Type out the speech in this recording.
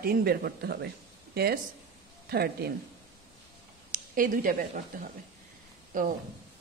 বের করতে হবে, S13, এই দুইটা বের করতে হবে। তো।